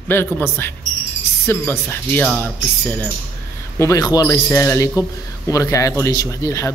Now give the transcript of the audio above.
مالكم اصاحبي؟ السم اصاحبي، يا ربي السلامة. المهم اخوان الله يسهل عليكم، ومرة كيعيطوا لي شي وحدين.